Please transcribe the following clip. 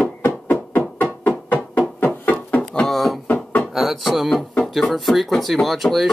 Add some different frequency modulation.